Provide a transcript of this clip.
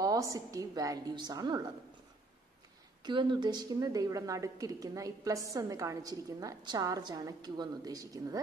Positive values ആണുള്ളത്. Q എന്ന് ഉദ്ദേശിക്കുന്നത് ഇവിടെ നടുക്കിരിക്കുന്ന ഈ പ്ലസ് എന്ന് കാണിച്ചിരിക്കുന്ന ചാർജാണ് ക്യൂ എന്ന് ഉദ്ദേശിക്കുന്നത്.